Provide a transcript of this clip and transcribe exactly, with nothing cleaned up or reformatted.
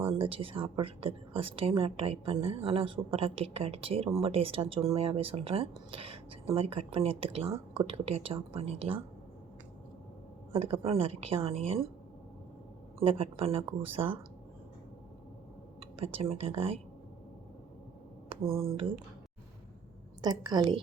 வந்துச்சு சாப்பிட்றதுக்கு. First time நான் ட்ரை பண்ணேன். ஆனால் சூப்பராக கிளிக் ஆகிடுச்சி. ரொம்ப டேஸ்ட்டாக இருந்துச்சு, உண்மையாகவே சொல்கிறேன். ஸோ இந்த மாதிரி கட் பண்ணி எடுத்துக்கலாம், குட்டி குட்டியாக சாப் பண்ணிக்கலாம். அதுக்கப்புறம் நறுக்கிய ஆனியன், இந்த கட் பண்ண கூசா, பச்சை மிளகாய், பூண்டு, தக்காளி.